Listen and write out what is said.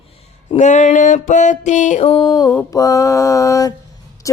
ગણપતિ ઉપર.